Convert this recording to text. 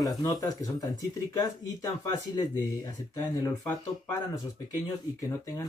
Las notas que son tan cítricas y tan fáciles de aceptar en el olfato para nuestros pequeños y que no tengan.